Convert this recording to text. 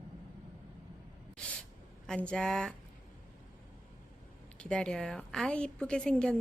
앉아. 기다려요. 아, 이쁘게 생겼네.